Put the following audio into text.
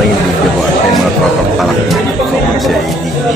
Yung video ko at may mga tropang palak dito, tropang CID.